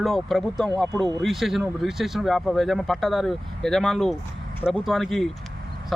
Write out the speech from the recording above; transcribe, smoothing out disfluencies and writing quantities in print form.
ప్రభుత్వం అప్పుడు రిజిస్ట్రేషన్ పట్టాదారు యజమానులు ప్రభుత్వానికి.